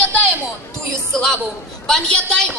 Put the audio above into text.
Пам'ятаємо тую славу, пам'ятаємо.